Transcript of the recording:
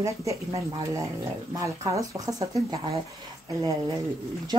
دائما مع القارص، وخاصة تاع الجو.